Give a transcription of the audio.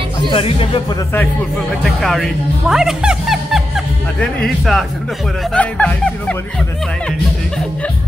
I studied them to put aside food for my curry. What? I didn't eat, so I asked them to put aside rice, you know, nobody put aside anything.